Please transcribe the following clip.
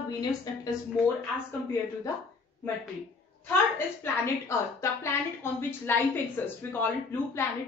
Venus, it is more as compared to the Mercury. Third is planet Earth, the planet on which life exists. We call it blue planet.